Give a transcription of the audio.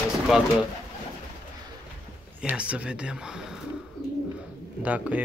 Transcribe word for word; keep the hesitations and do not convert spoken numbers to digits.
Scoată. Ia să vedem dacă e.